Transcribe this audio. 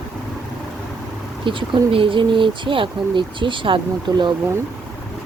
কিছুক্ষণ ভেজে নিয়েছি, এখন দিচ্ছি স্বাদ মতো লবণ।